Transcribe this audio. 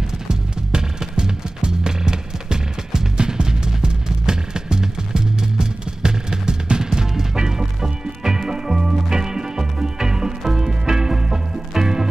(no speech)